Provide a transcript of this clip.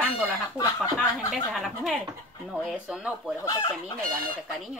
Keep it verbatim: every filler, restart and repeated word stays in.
Dándolas a puras patadas en veces a las mujeres. No, eso no, por eso es que a mí me ganó ese cariño.